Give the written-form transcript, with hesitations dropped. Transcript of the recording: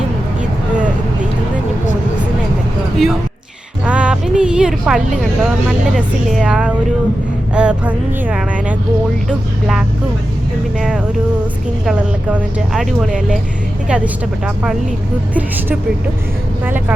ഇരുന്ന് തന്നെ പോലീസിന് എന്തൊക്കെയോ ഉണ്ടോ. പിന്നെ ഈ ഒരു പള്ളി കണ്ടോ, നല്ല രസമില്ലേ ആ ഒരു ഭംഗി കാണാൻ. ഗോൾഡും ബ്ലാക്കും പിന്നെ ഒരു സ്കിൻ കളറിലൊക്കെ വന്നിട്ട് അടിപൊളിയല്ലേ. എനിക്കത് ഇഷ്ടപ്പെട്ടു. ആ പള്ളി എനിക്ക് ഒത്തിരി ഇഷ്ടപ്പെട്ടു. നല്ല.